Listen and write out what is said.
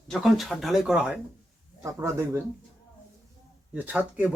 যখন ছাদ ঢালাই করা হয়, আপনারা দেখবেন যে ছাদকে।